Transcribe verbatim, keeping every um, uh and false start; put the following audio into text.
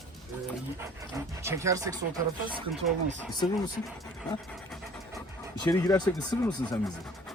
Ee, çekersek sol tarafa sıkıntı olmaz. Isırır mısın? Ha? İçeri girersek ısırır mısın sen bizi?